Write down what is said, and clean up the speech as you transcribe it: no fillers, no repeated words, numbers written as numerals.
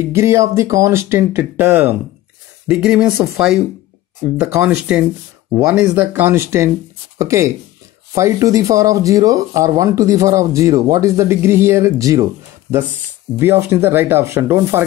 Degree of the constant term. Degree means 5, the constant, 1 is the constant. Okay, 5 to the power of 0 or 1 to the power of 0. What is the degree here? 0. The B option is the right option. Don't forget.